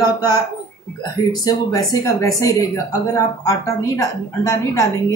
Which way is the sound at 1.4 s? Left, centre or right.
Centre.